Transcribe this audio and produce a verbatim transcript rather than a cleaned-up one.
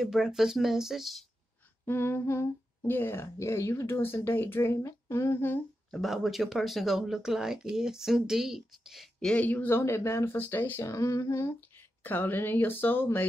Breakfast message. Mm-hmm. Yeah, yeah, you were doing some daydreaming. Mm-hmm. About what your person gonna look like. Yes, indeed. Yeah, you was on that manifestation. Mm-hmm. Calling in your soulmate.